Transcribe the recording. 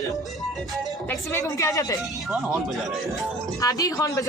Taxi में घूम के आ जाते हैं। कौन हॉर्न बजा रहा है यार? आदि हॉर्न बजा।